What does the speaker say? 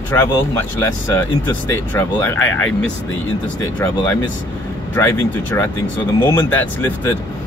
Travel, much less interstate travel. I miss the interstate travel. I miss driving to Cherating. So the moment that's lifted,